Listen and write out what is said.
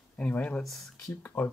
Anyway, let's keep